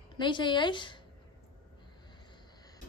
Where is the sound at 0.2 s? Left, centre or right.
Centre.